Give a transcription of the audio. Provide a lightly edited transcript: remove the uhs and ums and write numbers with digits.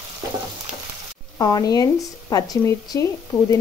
Onions, పచ్చిమిర్చి, పుదీనా.